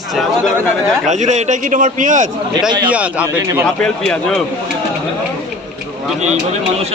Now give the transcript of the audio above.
রাজুরা, এটাই কি তোমার পেঁয়াজ? এটাই পেঁয়াজ, আপেল। আপেল পেঁয়াজ। ও। এইভাবে মানুষের।